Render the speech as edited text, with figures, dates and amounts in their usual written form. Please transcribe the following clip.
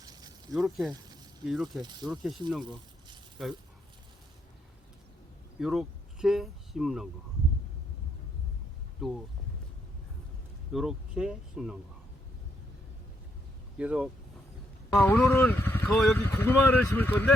요렇게 심는 거. 그러니까 요렇게 심는 거. 또 요렇게 심는 거. 그래서 오늘은 여기 고구마를 심을 건데.